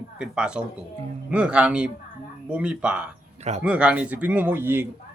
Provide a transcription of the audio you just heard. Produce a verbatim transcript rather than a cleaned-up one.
เป็นปลาสองตัวมือข้างนี้บ่มีปลา ครับ มือข้างนี้สิไปงมเอาอีก